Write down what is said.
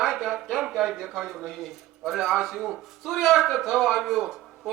કેમ ક્યાંય દેખાયો નહીં? અરે આ શું, સૂર્યાસ્ત થવા આવ્યો.